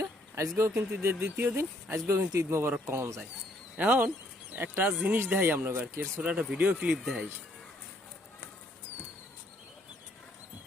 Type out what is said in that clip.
আজকেও কিন্তু ঈদের দ্বিতীয় দিন, আজকেও কিন্তু ঈদ মোবারক কম যায়। এখন একটা জিনিস দেখাই আপনাকে আর কি, এর ছোট একটা ভিডিও ক্লিপ দেখাই।